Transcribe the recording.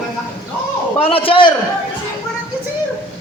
Banat, sir! Banat, sir!